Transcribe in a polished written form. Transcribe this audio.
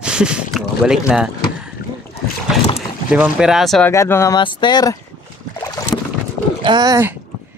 Oh, balik na. 5 piraso agad mga master. Ay.